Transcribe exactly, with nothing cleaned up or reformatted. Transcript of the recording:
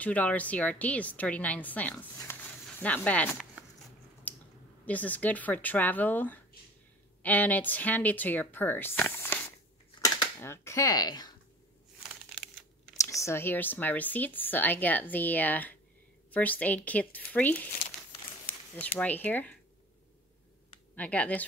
two dollar C R T is thirty-nine cents. Not bad. This is good for travel, and it's handy to your purse. Okay. So here's my receipts. So I got the uh, first aid kit free. This right here. I got this.